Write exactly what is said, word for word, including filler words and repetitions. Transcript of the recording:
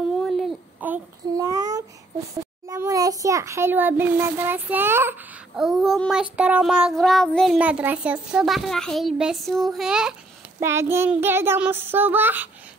الأكلام، يتعلمون أشياء حلوة بالمدرسة، وهم اشتروا أغراض للمدرسة. الصبح راح يلبسوها، بعدين قعدوا الصبح.